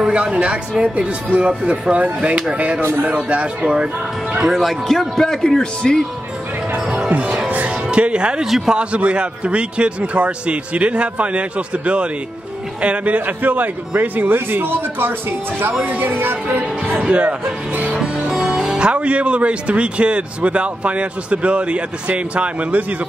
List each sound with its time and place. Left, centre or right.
0.0 s speech: right
2.8 s speech: right
3.6 s speech: centre
4.6 s speech: centre
7.4 s music: right
8.5 s speech: centre
8.7 s a man's voice: right
15.7 s speech: right
16.0 s speech: right
17.1 s speech: right
17.9 s speech: centre; by 22.9 s right